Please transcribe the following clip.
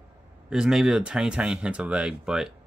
There's maybe a tiny, tiny hint of lag, but